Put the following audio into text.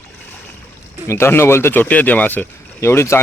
मित्रांनो, बोलतो छोटी येते मासं एवढी चांगली.